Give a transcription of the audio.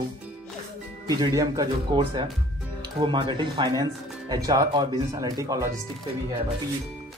PGDM का जो course है वो marketing, finance, HR और बिजनेस एनालिटिक और लॉजिस्टिक पे भी है। बाकी।